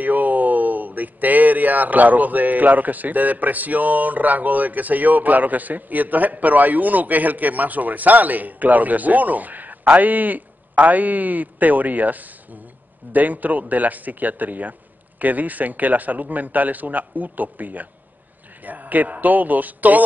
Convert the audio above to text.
Yo, de histeria, rasgos de depresión, rasgos de qué sé yo. Claro que sí. Y entonces, pero hay uno que es el que más sobresale. Claro que sí. Hay teorías dentro de la psiquiatría que dicen que la salud mental es una utopía. Que todos...